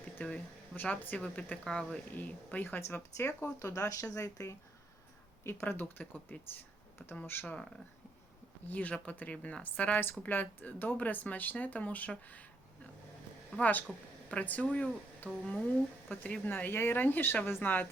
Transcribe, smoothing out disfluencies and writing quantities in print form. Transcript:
Піти в Жабці випити кави і поїхати в аптеку, туди ще зайти і продукти купити, тому що їжа потрібна. Стараюсь купляти добре, смачне, тому що важко працюю, тому потрібно. Я і раніше, ви знаєте,